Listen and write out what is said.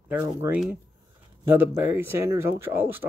Darrell Green. Another Barry Sanders Ultra All-Star.